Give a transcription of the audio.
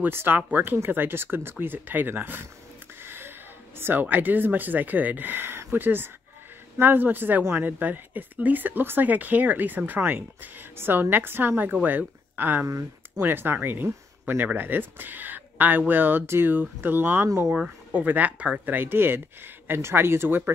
Would stop working because I just couldn't squeeze it tight enough. So I did as much as I could, which is not as much as I wanted, but at least it looks like I care. At least I'm trying. So next time I go out, when it's not raining, whenever that is, I will do the lawnmower over that part that I did and try to use a whipper.